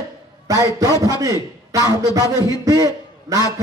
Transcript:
Tai dophani kahamni bagwi hindi na.